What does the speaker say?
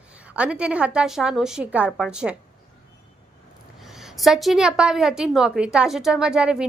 અને તેને હતાશાનો શિકાર પણ છે. સચિને અપાવી હતી નોકરી. તાજેતરમાં જ્યારે